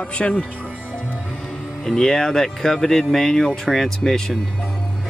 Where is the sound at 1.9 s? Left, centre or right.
Centre.